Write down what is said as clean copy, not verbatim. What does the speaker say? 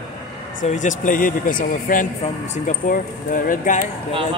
So we just play here because our friend from Singapore, the red guy, the red